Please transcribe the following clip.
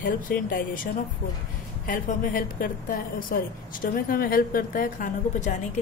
Helps in digestion of food. Help हमें help करता है, सॉरी, स्टमक हमें हेल्प करता है खाना को पचाने के।